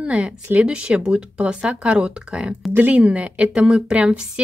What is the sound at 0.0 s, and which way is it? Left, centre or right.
A woman's voice, centre.